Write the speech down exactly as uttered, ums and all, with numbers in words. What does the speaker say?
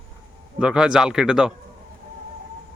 দরকার হয় জাল কেটে দাও।